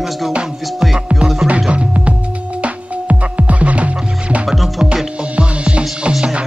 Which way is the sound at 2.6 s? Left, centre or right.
Right.